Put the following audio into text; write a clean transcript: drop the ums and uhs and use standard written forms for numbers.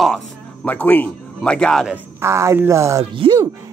Boss, my queen, my goddess, I love you.